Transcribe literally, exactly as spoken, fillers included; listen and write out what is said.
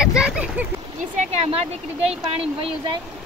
ઈ છે કે આ મા દીકરી બે પાણીમાં વયું જાય.